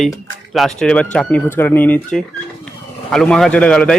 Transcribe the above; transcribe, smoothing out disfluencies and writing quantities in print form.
লাস্টের এবার চাটনি ফুচকাটা নিয়ে নিচ্ছি। আলু মাখা চলে গেল, তাই।